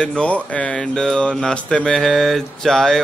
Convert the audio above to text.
9 and नाश्ते में है चाय।